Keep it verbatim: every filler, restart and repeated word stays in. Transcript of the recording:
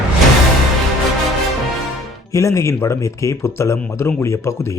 இலங்கையின் வடமேற்கே புத்தளம் மதுரங்குளிய பகுதியில்.